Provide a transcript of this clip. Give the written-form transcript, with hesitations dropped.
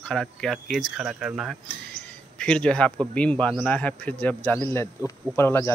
खड़ा क्या केज खड़ा करना है, फिर जो है आपको बीम बांधना है, फिर जब जाली ऊपर वाला जाली।